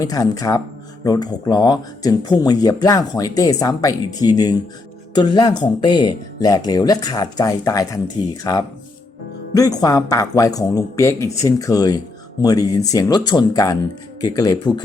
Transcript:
ไม่ทันครับ รถหกล้อจึงพุ่งมาเหยียบร่างของไอ้เต้ซ้ำไปอีกทีหนึ่งจนร่างของเต้แหลกเหลวและขาดใจตายทันทีครับ ด้วยความปากไวของลุงเปียกอีกเช่นเคย เมื่อได้ยินเสียงรถชนกันแกก็เลยพูด